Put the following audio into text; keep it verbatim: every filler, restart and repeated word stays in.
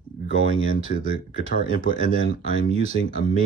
going into the guitar input, and then I'm using a